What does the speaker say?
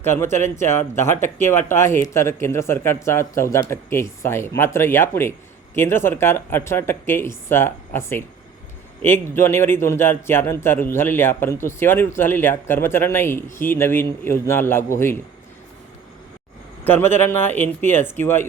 कर्मचाऱ्यांचा 10% वाटा आहे, तर केंद्र सरकारचा 14% हिस्सा आहे. मात्र यापुढे केंद्र सरकार 18% हिस्सा असेल. 1 जानेवारी 2004 नंतर रुजू झालेल्या परंतु सेवानिवृत्त झालेल्या कर्मचाऱ्यांनाही ही नवीन योजना लागू होईल. कर्मचाऱ्यांना NPS किंवा